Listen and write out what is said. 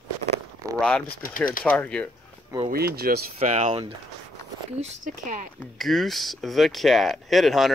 Rod Mispillier at Target, where we just found Goose the cat. Goose the cat. Hit it, Hunter.